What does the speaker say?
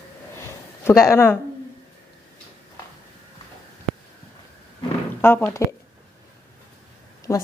Buka kono. Apa, Dik?